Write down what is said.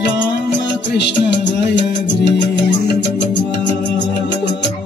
Ramakrishna Hayagriva.